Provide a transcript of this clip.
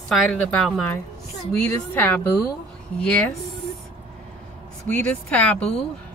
Excited about my Sweetest Taboo. Yes, Sweetest Taboo.